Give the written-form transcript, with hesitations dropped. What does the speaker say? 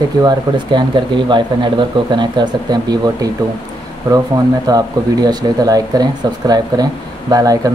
QR code scan करके भी wifi network को कनेक्ट कर सकते हैं Vivo T2 Pro phone में। तो आपको वीडियो अच्छी लगी तो लाइक करें, सब्सक्राइब करें, बेल आइकन।